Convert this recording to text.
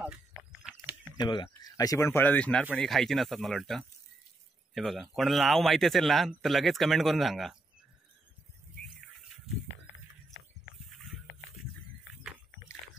हे बघा, अशी पण फळं दिसणार, पण ही खायची नसतात मला वाटतं. हे बघा, कोणाला नाव माहिती असेल ना तर लगेच कमेंट करून सांगा.